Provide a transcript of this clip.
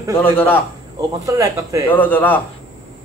떨어져라. 박살날 것 같아. 떨어져라.